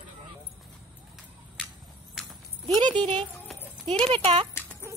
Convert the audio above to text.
धीरे धीरे धीरे बेटा।